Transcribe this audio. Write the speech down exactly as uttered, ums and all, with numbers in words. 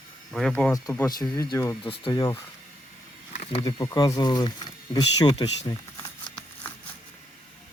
Бо я багато бачив відео, достояв, люди показували безщоточний.